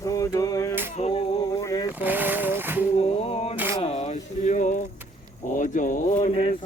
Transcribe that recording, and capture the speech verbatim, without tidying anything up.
원수들 손에서 구원하시어 어전에서.